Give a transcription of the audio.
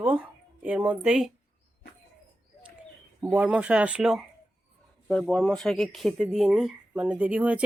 এর মধ্যেই বরমশাই আসলো, এবার বরমশাইকে খেতে দিয়ে নিই, মানে দেরি হয়েছে।